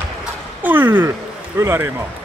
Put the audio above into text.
Ui! Ylärima.